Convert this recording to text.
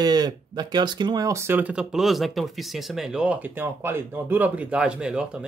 Daquelas que não é o Celo 80 Plus, né? Que tem uma eficiência melhor, que tem uma qualidade, uma durabilidade melhor também.